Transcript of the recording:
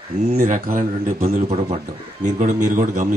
అన్ని రకాలైనటువంటి ఇబ్బందులు కూడా పడ్డాం. మీరు కూడా గమనించారు.